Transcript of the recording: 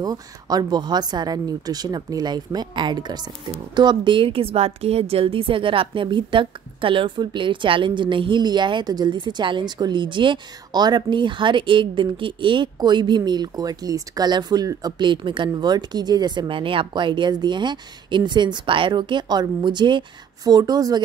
हो और बहुत सारा न्यूट्रिशन अपनी लाइफ में ऐड कर सकते हो। तो अब देर किस बात की है, जल्दी से अगर आपने अभी तक colourful plate challenge नहीं लिया है तो जल्दी से चैलेंज को लीजिए और अपनी हर एक दिन की एक कोई भी मील को at least colourful plate में कन्वर्ट कीजिए, जैसे मैंने आपको आइडियाज़ दिए हैं, इनसे इंस्पायर होके। और मुझे फ़ोटोज़ वगैरह।